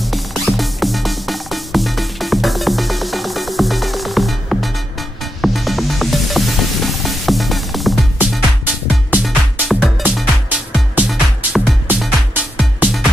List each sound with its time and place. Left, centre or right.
0.0 s music: centre